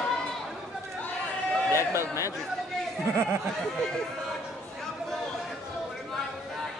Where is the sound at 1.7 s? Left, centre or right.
Left.